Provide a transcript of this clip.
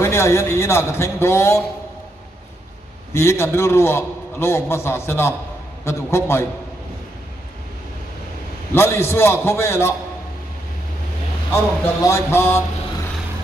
Nia hian i inah ka thleng dawn tih hi kan rilruah lo awm hmasa sela ka duh khawp mai. Lal Isua khawvela a rawn kal lai khan.